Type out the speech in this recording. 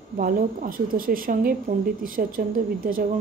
বালক আশুতোষের সঙ্গে পণ্ডিত ঈশ্বরচন্দ্র বিদ্যাসাগর।